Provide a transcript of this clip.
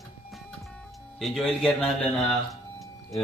ቼንጅ ኦይል ጌርና ኣለና።